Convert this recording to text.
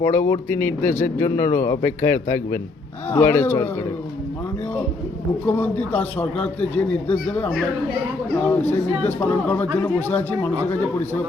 পরবর্তী নির্দেশের জন্য অপেক্ষায় থাকবেন দুয়ারে সরকারের। মাননীয় মুখ্যমন্ত্রী তার সরকারতে যে নির্দেশ দেবে আমরা সেই নির্দেশ পালন করবার জন্য বসে আছি, মানুষের কাছে পরিষেবা।